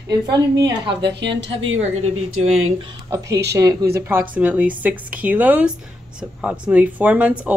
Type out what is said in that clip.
In front of me, I have the Handtevy. We're going to be doing a patient who's approximately 6 kilos, so approximately 4 months